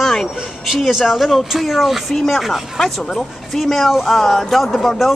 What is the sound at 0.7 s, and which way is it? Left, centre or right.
Speech, centre.